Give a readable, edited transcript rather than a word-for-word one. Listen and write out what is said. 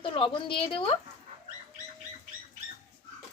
তো লবণ দিয়ে দেবো।